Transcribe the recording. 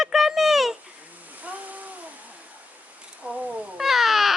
Granny. Oh.